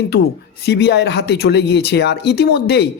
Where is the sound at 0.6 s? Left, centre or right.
Left.